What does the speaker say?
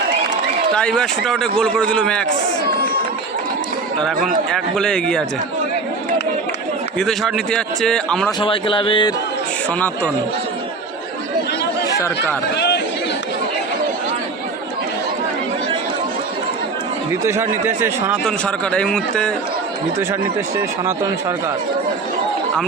টাইবার shoot আউটে গোল করে দিল ম্যাক্স। তারা এখন 1 গোলে এগিয়ে আছে। দ্বিতীয় শট নিতে যাচ্ছে আমরা সবাই ক্লাবের সনাতন সরকার। দ্বিতীয় শট নিতে এসে সনাতন সরকার। এই মুহূর্তে দ্বিতীয় শট নিতে এসছে সনাতন সরকার। আমরা।